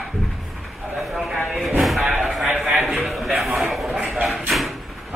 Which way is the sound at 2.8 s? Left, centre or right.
Centre.